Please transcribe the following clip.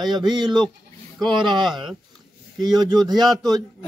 अभी ये लोग कह रहा है कि अयोध्या तो।